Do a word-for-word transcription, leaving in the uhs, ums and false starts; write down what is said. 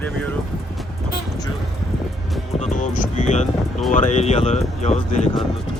Demiyorum. Tuktukçu. Burada doğmuş büyüyen Nuwara Eliyalı Yağız delikanlı.